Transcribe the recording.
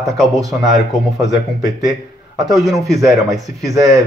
Atacar o Bolsonaro como fazer com o PT. Até hoje não fizeram, mas se fizer.